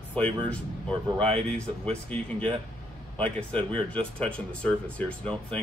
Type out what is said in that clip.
Flavors or varieties of whiskey you can get. Like I said, we are just touching the surface here, so don't think